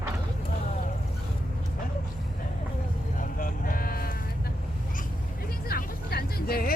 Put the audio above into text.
감사합니다. 생선 안 싶은데 앉아 이제.